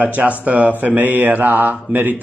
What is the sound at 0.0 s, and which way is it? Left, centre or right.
Speech, right.